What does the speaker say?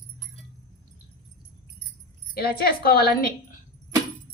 ఇలా చేసుకోవాలన్నీ.